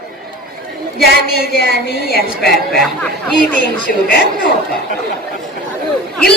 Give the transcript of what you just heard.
Johnny Johnny yes papa, eating sugar no papa. ಇಲ್ಲ.